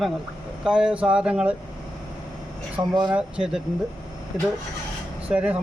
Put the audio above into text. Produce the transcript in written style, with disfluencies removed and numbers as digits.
സാധനങ്ങൾ സംഭാവന ചെയ്തിട്ടുണ്ട്. ഇത് സേനയെ.